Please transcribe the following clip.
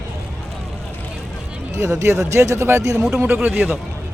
দিয়ে দাও, দিয়ে দাও, যে যেতে পারে দিয়ে দাও, মুঠো মুঠো করে দিয়ে দাও।